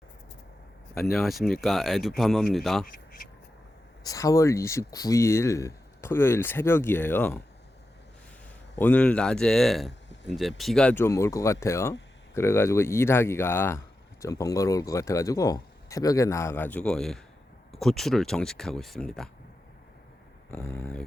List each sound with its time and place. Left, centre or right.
0.9 s speech: centre
2.8 s speech: left
4.0 s speech: centre
8.7 s speech: centre
20.5 s speech: centre